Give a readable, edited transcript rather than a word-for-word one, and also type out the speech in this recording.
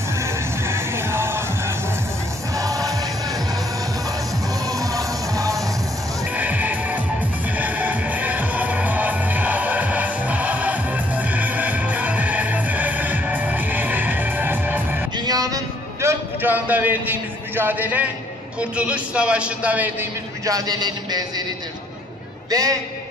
Dünyanın dört bucağında verdiğimiz mücadele, Kurtuluş Savaşı'nda verdiğimiz mücadelenin benzeridir. Ve